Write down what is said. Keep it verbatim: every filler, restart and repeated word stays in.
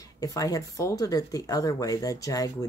If I had folded it the other way, that jag would